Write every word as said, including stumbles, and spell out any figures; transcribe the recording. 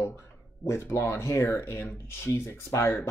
With blonde hair, and she's inspired by.